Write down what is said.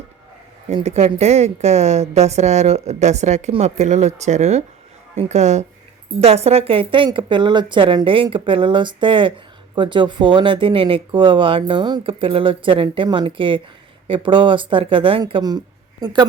ఎందుకంటే ఇంకా దసరాకి మా పిల్లలు వచ్చారు. ఇంకా దసరాకైతే ఇంకా పిల్లలు వచ్చారండి. ఇంకా పిల్లలు వస్తే కొంచెం ఫోన్ అది నేను ఎక్కువ వాడను. ఇంకా పిల్లలు వచ్చారంటే మనకి ఎప్పుడో వస్తారు కదా. ఇంకా.